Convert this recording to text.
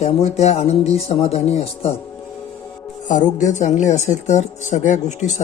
त्यामुळे त्या आनंदी, समाधानी असतात. आरोग्य चांगले असेल तर सगळ्या गोष्टी.